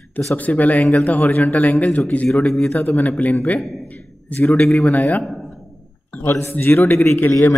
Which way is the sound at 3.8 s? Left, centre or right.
Left.